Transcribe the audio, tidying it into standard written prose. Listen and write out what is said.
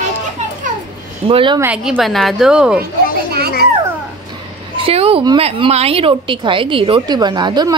बोलो मैगी बना दो। शिव, मैं माई रोटी खाएगी, रोटी बना दो।